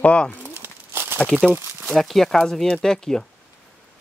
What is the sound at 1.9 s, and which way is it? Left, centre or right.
Speech, centre.